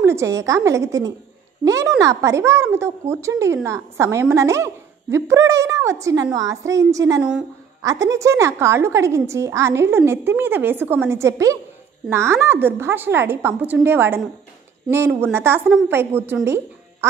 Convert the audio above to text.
చేయక మెలగితిని. నేను నా పరివారముతో కూర్చుండి ఉన్న సమయముననే విప్రుడైనా వచ్చి నన్ను ఆశ్రయించినను అతనిచే నా కాళ్ళు కడిగించి ఆ నీళ్లు నెత్తి మీద వేసుకోమని చెప్పి నానా దుర్భాషలాడి పంపుచుండేవాడను. నేను ఉన్నతాసనంపై కూర్చుండి.